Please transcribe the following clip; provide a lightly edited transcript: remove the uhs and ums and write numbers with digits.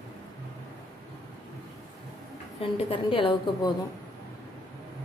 2 கரண்டி அளவுக்கு போதும்.